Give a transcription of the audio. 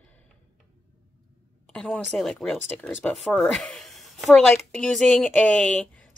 I don't want to say like real stickers, but for like using a